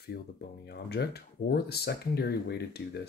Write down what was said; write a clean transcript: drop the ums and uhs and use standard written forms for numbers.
Feel the bony object, or the secondary way to do this.